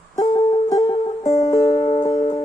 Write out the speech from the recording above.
(no speech)